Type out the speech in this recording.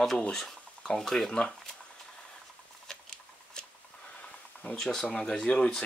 Надулась конкретно. Вот сейчас она газируется.